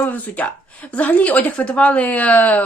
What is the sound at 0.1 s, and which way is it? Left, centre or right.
Speech, left.